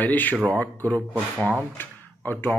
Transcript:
Irish rock group performed.